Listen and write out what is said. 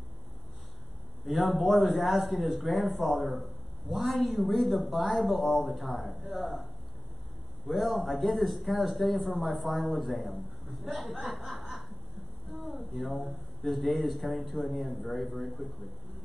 A young boy was asking his grandfather, "Why do you read the Bible all the time?" Yeah. Well, I guess it's kind of studying for my final exam. You know, this day is coming to an end very, very quickly.